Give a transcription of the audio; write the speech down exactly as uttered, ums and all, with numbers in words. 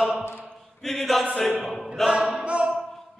Vini danser.